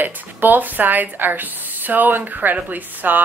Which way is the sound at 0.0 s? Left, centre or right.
Right.